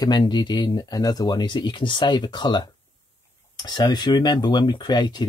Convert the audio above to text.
Recommended in another one is that you can save a colour. So if you remember when we created